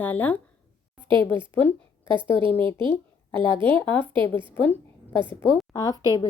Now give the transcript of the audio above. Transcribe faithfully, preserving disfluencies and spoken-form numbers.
Half table spoon కస్తూరి మేతి, అలాగే half table spoon పసుపు, half table.